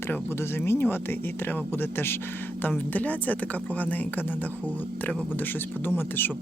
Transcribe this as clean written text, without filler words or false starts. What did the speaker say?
Треба буде замінювати, і треба буде теж там вентиляція така поганенька на даху. Треба буде щось подумати, щоб.